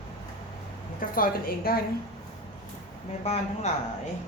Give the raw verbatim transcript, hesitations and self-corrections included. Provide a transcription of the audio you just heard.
มันก็ซอยกันเองได้นะ แม่บ้านทั้งหลาย